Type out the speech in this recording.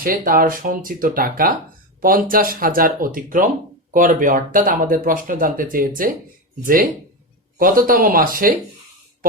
তার সঞ্চিত টাকা 50,000 অতিক্রম করবে? অর্থাৎ আমাদের প্রশ্ন জানতে চেয়েছে যে কততম মাসে।